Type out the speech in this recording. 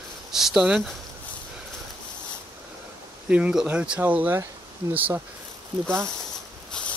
Stunning. Even got the hotel there in the back.